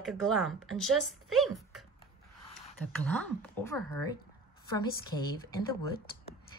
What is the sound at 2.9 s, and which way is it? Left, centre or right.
A woman's voice, centre.